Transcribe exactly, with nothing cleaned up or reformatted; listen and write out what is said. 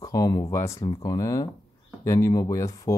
کامو وصل می‌کنه، یعنی ما باید.